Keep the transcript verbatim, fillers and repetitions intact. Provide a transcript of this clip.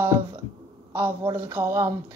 of, of what is it called? Um.